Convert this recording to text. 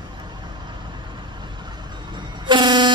(no speech)